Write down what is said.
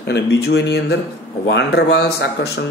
અને બીજું એની અંદર વાન્ડરવાલ્સ આકર્ષણ.